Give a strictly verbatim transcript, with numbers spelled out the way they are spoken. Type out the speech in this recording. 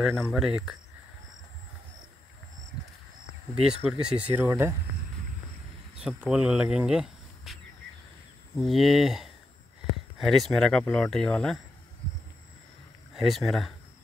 Number एक, बीस foot की सीसी रोड है, इसमें पोल लगेंगे। ये हरीश मेहरा का प्लॉट है, ये वाला हरीश मेहरा।